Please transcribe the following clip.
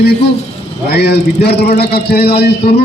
మీకు విద్యార్థుల పట్ల కక్ష సాధిస్తున్నారు.